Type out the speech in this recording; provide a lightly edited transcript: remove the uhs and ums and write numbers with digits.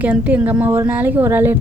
வந்துட்டு எங்கள் அம்மா ஒரு நாளைக்கு ஒரு ஆள்.